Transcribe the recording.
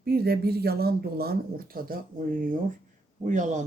Bir de bir yalan dolan ortada oynuyor. Bu yalan.